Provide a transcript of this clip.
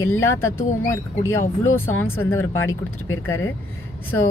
எல்லா தத்துவமும் இருக்கக்கூடிய அவ்வளோ சாங்ஸ் வந்து அவர் பாடி கொடுத்துட்டு போயிருக்காரு. ஸோ.